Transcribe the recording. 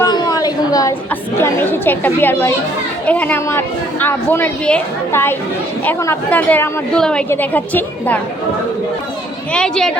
আসসালামু আলাইকুম গাইস, আজকে আমি এসেছি একটা বিয়ার বাড়ি। এখানে আমার বোনের বিয়ে, তাই এখন আপনাদের আমার দুলাভাইকে দেখাচ্ছি। দাঁড়ান, এই যে এটা।